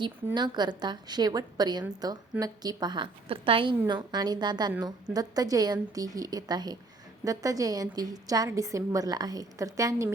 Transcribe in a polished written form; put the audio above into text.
Skip न करता शेवटपर्यंत नक्की पहा. तर ताईंनो आणि दादांनो, दत्त जयंती ही येत आहे. दत्त जयंती ही 4 डिसेंबरला आहे. तर त्यानिमित्त.